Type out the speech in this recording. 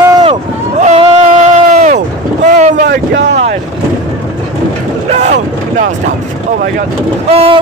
Oh! Oh! Oh my God! No! No, stop. Oh my God. Oh!